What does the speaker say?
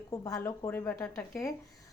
খুব ভালো করে ব্যাটারটাকে।